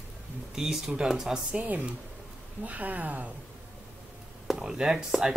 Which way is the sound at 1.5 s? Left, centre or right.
Right.